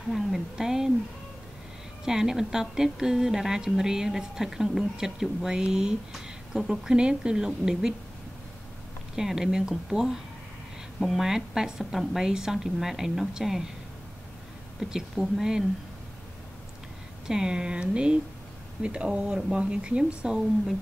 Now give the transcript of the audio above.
ខ្លាំងមែនតែនចា។ អ្នកបន្តទៀតគឺតារាចម្រៀងដែលស្ថិតក្នុងដួងចិត្តយុវវ័យគ្រប់គ្នា គឺលោក David ចា ដែលមានកម្ពស់1ម៉ែត្រ88សង់ទីម៉ែត្រឯណោះចា ពិតជាខ្ពស់មែនចា។ នេះវីដេអូរបស់យើងខ្ញុំសូម។